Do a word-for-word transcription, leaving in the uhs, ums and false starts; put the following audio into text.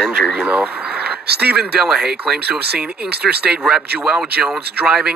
Injured, you know. Stephen Delahaye claims to have seen Inkster State Rep Jewell Jones driving.